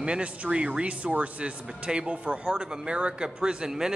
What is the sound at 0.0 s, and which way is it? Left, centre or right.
Speech, right.